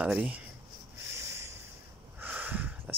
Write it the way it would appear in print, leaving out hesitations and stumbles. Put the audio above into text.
Madrid.